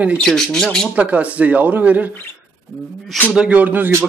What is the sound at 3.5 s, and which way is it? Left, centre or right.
Speech, right.